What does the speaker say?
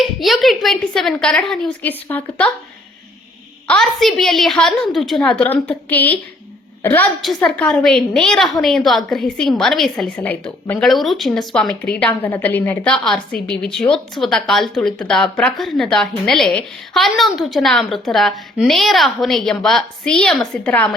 UK 27 Kannada ನ್ಯೂಸ್ಗೆ ಸ್ವಾಗತ. ಆರ್ಸಿಬಿಯಲ್ಲಿ 11 ಜನ ದುರಂತಕ್ಕೆ ರಾಜ್ಯ ಸರ್ಕಾರವೇ ನೇರ ಹೊಣೆ ಎಂದು ಆಗ್ರಹಿಸಿ ಮನವಿ ಸಲ್ಲಿಸಲಾಯಿತು. ಬೆಂಗಳೂರು ಚಿನ್ನಸ್ವಾಮಿ ಕ್ರೀಡಾಂಗಣದಲ್ಲಿ ನಡೆದ ಆರ್ಸಿಬಿ ವಿಜಯೋತ್ಸವದ ಕಾಲ್ತುಳಿತದ ಪ್ರಕರಣದ ಹಿನ್ನೆಲೆ 11 ಜನ ಮೃತರ ನೇರ ಹೊಣೆ ಎಂಬ ಸಿಎಂ ಸಿದ್ದರಾಮಯ್ಯ.